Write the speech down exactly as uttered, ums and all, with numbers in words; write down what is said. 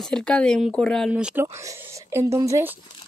Cerca de un corral nuestro. Entonces.